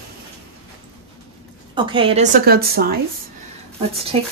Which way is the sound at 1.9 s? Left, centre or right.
Centre.